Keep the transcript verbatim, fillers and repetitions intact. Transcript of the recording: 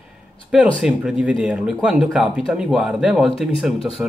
Spero sempre di vederlo e quando capita mi guarda e a volte mi saluta sorridendo.